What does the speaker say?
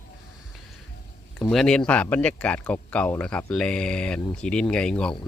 ก็เหมือนเห็นภาพบรรยากาศเก่าๆนะครับ แล่นขี้ดินไงง่อง